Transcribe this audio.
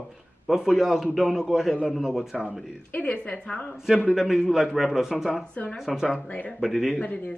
But for y'all who don't know, go ahead and let them know what time it is. It is that time. Simply, that means we like to wrap it up sometime. Sooner. Sometime. Later. But it is. But it is.